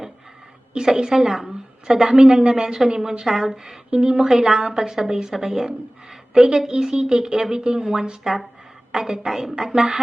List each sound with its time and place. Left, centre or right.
0.9 s a woman's voice: right
3.2 s a woman's voice: centre
3.9 s a woman's voice: right
4.3 s a woman's voice: centre
6.3 s a woman's voice: centre